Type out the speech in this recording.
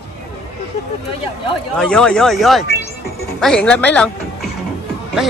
Rồi vô. Nó hiện lên mấy lần? Nó.